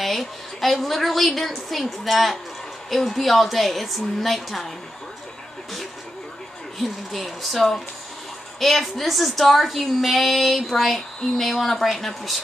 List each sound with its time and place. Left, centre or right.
0.0 s a woman's voice: centre
6.8 s a woman's voice: centre